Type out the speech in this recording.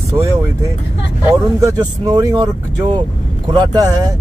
सोए हुए थे और उनका जो स्नोरिंग और जो खुराटा है।